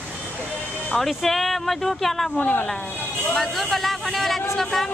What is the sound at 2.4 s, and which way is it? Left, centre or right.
Speech, left.